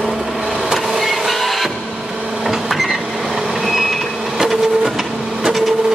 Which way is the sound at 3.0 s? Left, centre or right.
Centre.